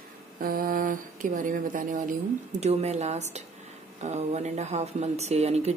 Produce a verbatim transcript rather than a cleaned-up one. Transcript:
के बारे में बताने वाली हूँ, जो मैं last one and half month से यानी कि।